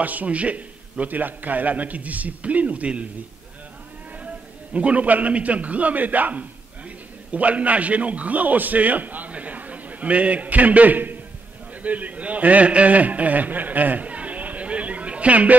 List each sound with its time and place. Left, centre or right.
0.0 s a man's voice: right
4.7 s a man's voice: right